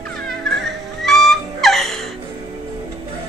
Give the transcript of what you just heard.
(no speech)